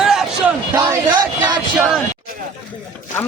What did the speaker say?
Action, direct action.